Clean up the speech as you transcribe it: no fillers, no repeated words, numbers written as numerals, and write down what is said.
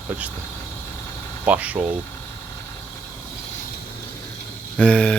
Бачите? Пошел.